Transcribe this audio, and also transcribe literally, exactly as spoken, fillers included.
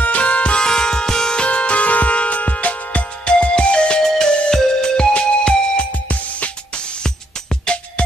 (no speech)